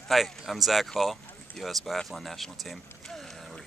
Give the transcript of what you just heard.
Hi, I'm Zach Hall, U.S. Biathlon National Team. We're